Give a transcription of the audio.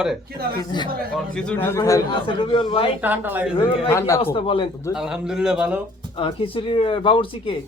আছে রবিউল ভাই। ঠান্ডা লাগে। রবিউল ভাই, কি অবস্থা বলেন? আলহামদুলিল্লাহ ভালো। খিচুড়ির বাবুর্চি কে?